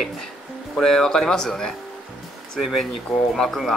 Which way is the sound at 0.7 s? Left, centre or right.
Centre.